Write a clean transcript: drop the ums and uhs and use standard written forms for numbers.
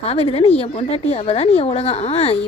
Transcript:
காவேரி தானே என் பொண்டாட்டி, அவ தானே என் உலகம்.